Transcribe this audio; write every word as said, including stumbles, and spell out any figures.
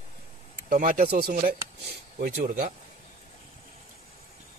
Tomato സോസും കൂടെ ഒഴിച്ചു കൊടുക്കുക.